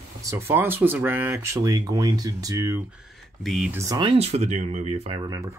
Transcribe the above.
So Foss was actually going to do the designs for the Dune movie, if I remember